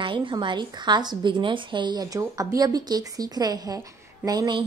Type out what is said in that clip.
9 हमारी खास बिगनर्स है या जो अभी अभी केक सीख रहे हैं, नए नए।